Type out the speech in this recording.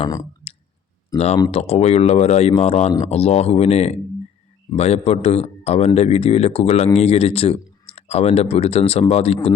നാം തഖ്വയുള്ളവരായി മാറാൻ, അള്ളാഹുവിനെ ഭയപ്പെട്ട് അവന്റെ വിധിവിലക്കുകൾ അംഗീകരിച്ച് അവന്റെ പൊരുത്തം സമ്പാദിക്കുന്ന.